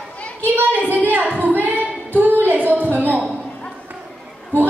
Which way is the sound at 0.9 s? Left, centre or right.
Right.